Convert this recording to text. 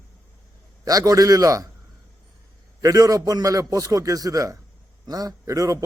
ಯಾಕೆ ಹೊಡಿಲಿಲ್ಲ? ಯಡಿಯೂರಪ್ಪನ ಮೇಲೆ ಪೋಸ್ಕೋ ಕೇಸಿದೆ. ಯಡಿಯೂರಪ್ಪ.